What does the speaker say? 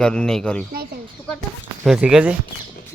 કર્યું, નહીં કર્યું. નહીં થયું. તું કરતો. ફેરથી કરજે.